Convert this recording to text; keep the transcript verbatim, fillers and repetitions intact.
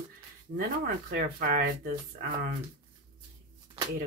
And then I want to clarify this um, Eight of